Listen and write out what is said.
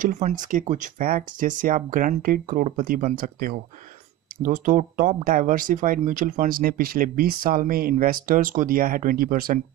Mutual funds के कुछ facts जिससे आप गारंटीड करोड़पति बन सकते हो। दोस्तों, top diversified mutual funds ने पिछले 20 साल में इन्वेस्टर्स को दिया है 20%।